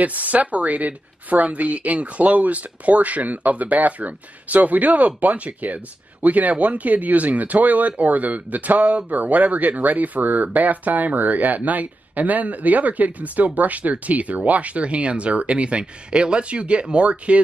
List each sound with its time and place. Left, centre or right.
0.0 s speech: right